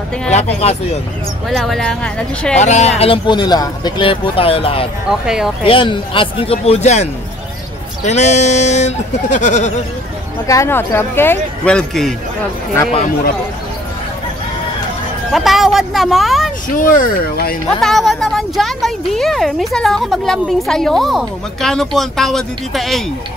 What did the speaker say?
Wala pong Tingnan natin. kaso yun. Wala nga. Nag-shredding lang. Para alam po nila, declare po tayo lahat. Okay. Yan, asking ko po dyan. Tenen! Magkano? 12K? 12K. 12K. Napakamura po. Patawad naman! Sure, why not? Patawad naman dyan, my dear. Minsan lang ako maglambing sa'yo. Oh, magkano po ang tawad ni Tita A?